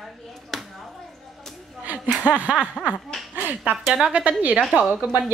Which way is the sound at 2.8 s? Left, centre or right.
Left.